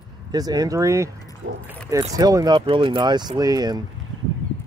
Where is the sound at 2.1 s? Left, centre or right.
Centre.